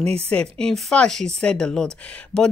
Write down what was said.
Sef. In fact, she said a lot. But.